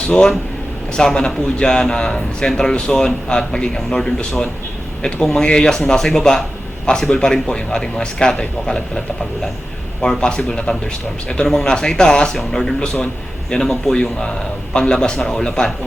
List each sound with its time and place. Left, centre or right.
0.1 s a man's voice: centre